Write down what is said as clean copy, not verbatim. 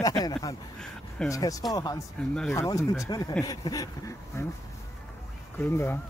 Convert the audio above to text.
옛날에는 한 최소 한 옛날에 5년 전에. 응? 그런가?